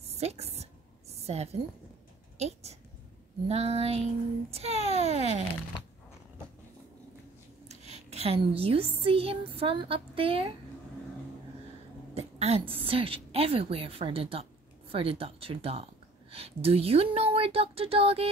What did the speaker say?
6, 7, 8, 9, 10. Can you see him from up there? The ants search everywhere for the Dr. Dog. Do you know where Dr. Dog